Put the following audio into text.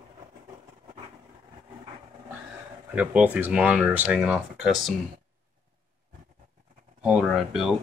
I got both these monitors hanging off a custom holder I built.